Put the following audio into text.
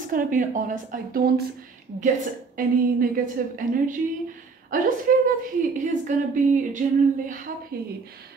Gonna be honest, I don't get any negative energy. I just feel that he's gonna be genuinely happy.